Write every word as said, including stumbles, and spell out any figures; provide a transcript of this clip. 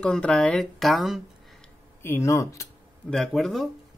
Contraer can't y not, ¿de acuerdo?